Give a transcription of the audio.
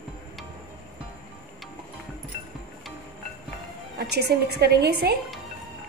अच्छे से मिक्स करेंगे इसे।